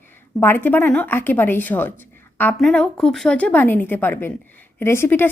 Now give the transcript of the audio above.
বাড়িতে বানানো একেবারেই সহজ, আপনারাও খুব সহজে বানিয়ে নিতে পারবেন। রেসিপিটা।